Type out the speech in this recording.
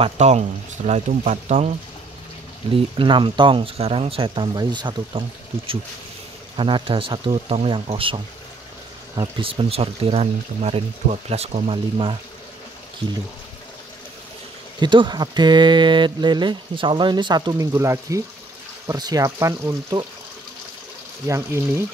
4 tong. Setelah itu 4 tong, 6 tong. Sekarang saya tambahin 1 tong, 7, karena ada 1 tong yang kosong habis pensortiran kemarin 12,5 kilo. Gitu update lele. Insya Allah ini 1 minggu lagi persiapan untuk yang ini.